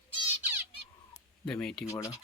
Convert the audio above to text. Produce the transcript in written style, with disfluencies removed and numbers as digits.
ഇത് മേറ്റിംഗ് കോള.